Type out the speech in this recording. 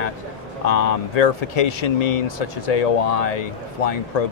Verification means such as AOI, flying probe.